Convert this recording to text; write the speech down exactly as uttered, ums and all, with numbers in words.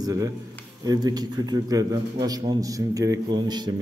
Sizlere evdeki kötülüklerden ulaşmanız için gerekli olan işlemi